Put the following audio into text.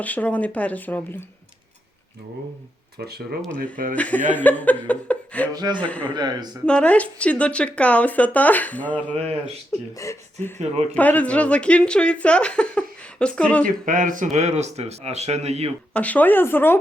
Фарширований перець роблю. О, фарширований перець я люблю. Я вже закругляюся. Нарешті дочекався, та? Нарешті. Стільки років Перець вже чекав. закінчується. Скоро. Стільки перцю виростив, а ще не їв. А що я зроблю?